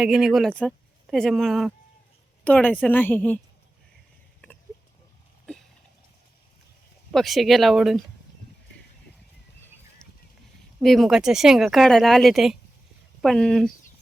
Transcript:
Guinea गोलाचं, त्याच्यामुळं तोडायचं नाही. हे पक्षी गेला ओढून. भुईमुगाच्या शेंगा काढायला आले ते पण.